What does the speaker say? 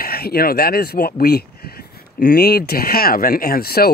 You know, that is what we need to have. And so